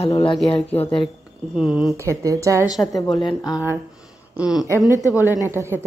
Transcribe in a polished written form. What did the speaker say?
ভালো লাগে আর কি ওদের খেতে, চায়ের সাথে বলেন আর এমনিতে বলেন, এটা খেতে।